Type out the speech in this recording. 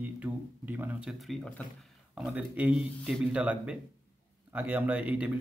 2, D মানে হচ্ছে 3, অর্থাৎ আমাদের এই টেবিলটা লাগবে। আগে আমরা এই টেবিল।